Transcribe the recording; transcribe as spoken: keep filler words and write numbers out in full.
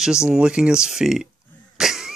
Just licking his feet.